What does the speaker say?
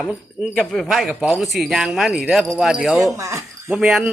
มึงจะไปพายกระเป๋ามึงสี่ยางมานี่เด้อเพราะว่าเดี๋ยวบ่แม่น